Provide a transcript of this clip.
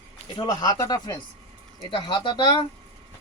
এটা হলো হাতাটা ফ্রেন্ডস, এটা হাতাটা।